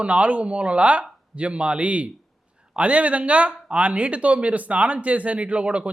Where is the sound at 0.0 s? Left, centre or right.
Right.